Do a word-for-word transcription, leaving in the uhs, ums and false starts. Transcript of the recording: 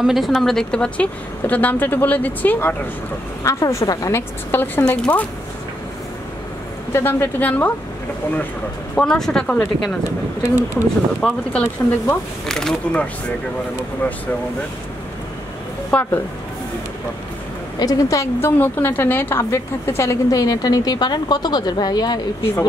Combination আমরা দেখতে পাচ্ছি। তো এটার দামটা একটু বলে দিচ্ছি, আঠারোশো টাকা। আঠারোশো টাকা। নেক্সট কালেকশন দেখবো, এটার দামটা একটু জানবো। এটা পনেরোশো টাকা। পনেরোশো টাকা হলে এটা কেনা যাবে। এটা কিন্তু খুবই সুন্দর। পরবর্তী কালেকশন দেখবো, এটা নতুন আসছে, একেবারে নতুন আসছে আমাদের পার্পল। এটা কিন্তু একদম নতুন একটা নেট, আপডেট থাকতে চাইলে কিন্তু এই নেটটা নিতেই পারেন। কত গজের ভাইয়া এই পিসগুলো?